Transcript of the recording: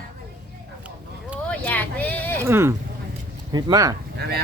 โอ้ยอยากดิ หิบมา